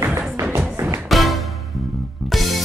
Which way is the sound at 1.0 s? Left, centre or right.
Centre.